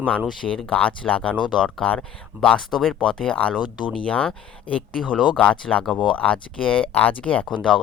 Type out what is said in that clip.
মানুষের গাছ লাগানো দরকার। বাস্তবের পথে আলোর দুনিয়া একটি হলেও গাছ লাগাবো আজকে আজকে এখন।